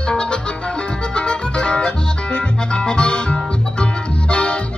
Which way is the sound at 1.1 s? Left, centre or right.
Left.